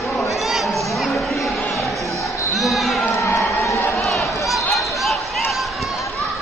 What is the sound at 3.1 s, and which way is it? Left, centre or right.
Crowd, left.